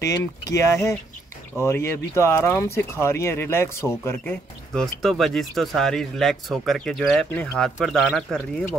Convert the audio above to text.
टेम किया है और ये अभी तो आराम से खा रही हैं रिलैक्स हो करके। दोस्तों बजीज तो सारी रिलैक्स होकर के जो है अपने हाथ पर दाना कर रही है।